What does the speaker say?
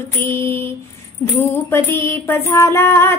धूप दीप झाला.